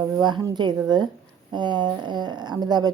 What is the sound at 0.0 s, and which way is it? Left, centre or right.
A woman's voice, centre.